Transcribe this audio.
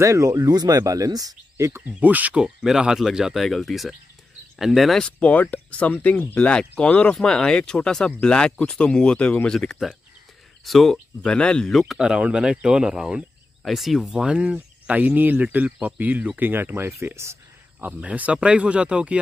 I lose my balance, एक Bush को मेरा हाथ लग जाता है गलती से, and then I spot something black corner of my eye, एक छोटा सा ब्लैक कुछ तो मूव होते हुए मुझे दिखता है। So when I look around, when I turn around, I see one tiny little puppy looking at my face. अब मैं सरप्राइज हो जाता हूँ कि।